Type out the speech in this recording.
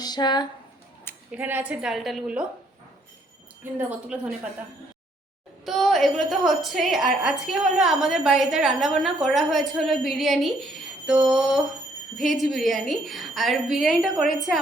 শসা, এখানে আছে ডাল টালগুলো, এখানে দেখো কতগুলো ধনে পাতা। তো এগুলো তো হচ্ছেই। আর আজকে হলো আমাদের বাড়িতে রান্নাবান্না করা হয়েছে হলো বিরিয়ানি, তো ভেজ বিরিয়ানি। আর বিরিয়ানিটা করেছে।